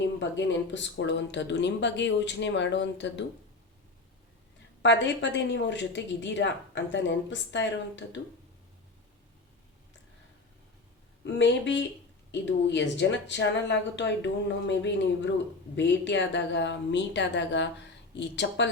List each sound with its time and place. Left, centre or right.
0.2 s a woman's voice: left
4.8 s a woman's voice: left
11.2 s a woman's voice: left